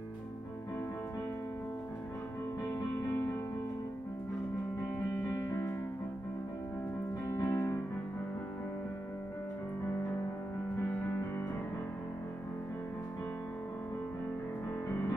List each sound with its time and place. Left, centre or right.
7.2 s music: left
11.0 s music: left